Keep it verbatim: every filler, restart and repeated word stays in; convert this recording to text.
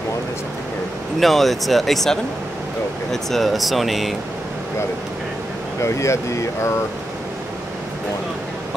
One or something? Or? No, it's a A seven. Oh, okay. It's a, a Sony. Got it. No, he had the R one.